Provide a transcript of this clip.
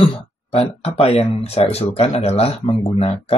Apa yang saya usulkan adalah menggunakan